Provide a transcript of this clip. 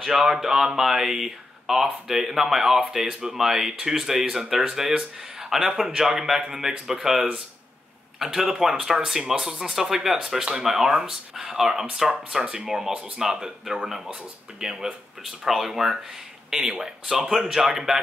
Jogged on my off day, not my off days, but my Tuesdays and Thursdays. I'm not putting jogging back in the mix because I'm to the point I'm starting to see muscles and stuff like that, especially in my arms. I'm starting to see more muscles, not that there were no muscles to begin with, which there probably weren't. Anyway, so I'm putting jogging back.